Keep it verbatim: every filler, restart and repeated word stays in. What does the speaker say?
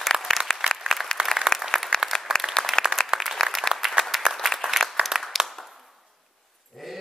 Et